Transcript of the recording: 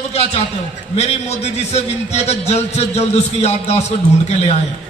क्या चाहते हो? मेरी मोदी जी से विनती है कि जल्द से जल्द उसकी याददाश्त को ढूंढ के ले आए।